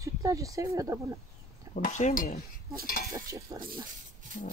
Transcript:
Sütlacı seviyor da bunu. Bunu sevmiyorum. Bunu sütlaç yaparım ben.